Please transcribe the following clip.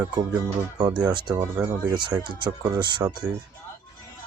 কবজি মুরব্বা দিয়ে আসতে পারবেন, ওদিকে সাইকেল চক্করের সাথেই।